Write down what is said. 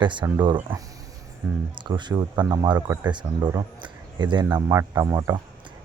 ಸಂಡೂರು, ಕೃಷಿ ಉತ್ಪನ್ನ ಮಾರುಕಟ್ಟೆ ಸಂಡೂರು. ಇದೇ ನಮ್ಮ ಟೊಮೊಟೊ.